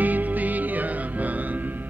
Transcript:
Meets the Yaman.